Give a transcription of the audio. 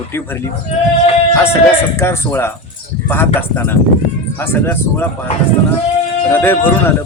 ओटी भरली. हा सगळा सत्कार सोहळा पाहत असताना हृदय भरून आलं.